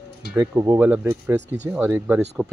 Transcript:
Break को वो वाला ब्रेक प्रेस कीजिए और एक बार इसको।